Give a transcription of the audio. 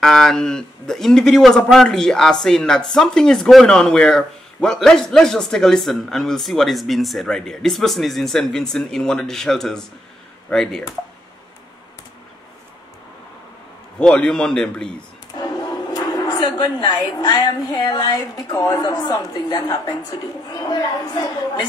And the individuals apparently are saying that something is going on where, well, let's just take a listen and we'll see what is being said right there. This person is in St. Vincent in one of the shelters right there. Volume on them, please. So good night. I am here live because of something that happened today.